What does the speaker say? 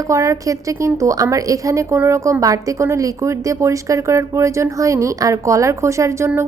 করার ক্ষেত্রে কিন্তু আমার এখানে কোনো রকম বাড়তি কোনো লিকুইড দিয়ে পরিষ্কার করার প্রয়োজন হয়নি। আর কলার খোসার জন্য।